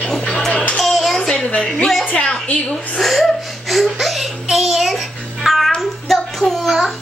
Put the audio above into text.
And Say the B-Town Eagles. And I'm the Puma.